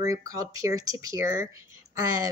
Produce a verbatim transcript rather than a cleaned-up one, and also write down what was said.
Group called Peer to Peer. Um,